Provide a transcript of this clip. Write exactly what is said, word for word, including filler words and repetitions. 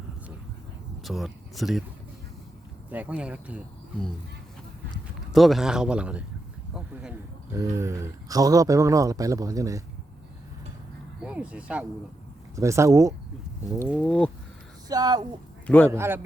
โสดสนิท แต่ก็ยังรักเธอ อืมตัวไปหาเขาบ่ล่ะบัดนี้ ก็คุยกันอยู่ เออ เขาก็ไปเมืองนอกแล้วไปแล้วบอกจังไหน โอ้ยสิซาอุเนาะ จะไปซาอุโอ้ ซาอุ รวยบ่ อารา